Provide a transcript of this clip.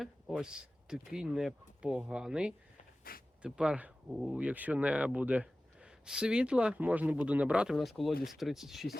Ось такий непоганий. Тепер, якщо не буде світла, можна буде набрати. У нас колодязь 36.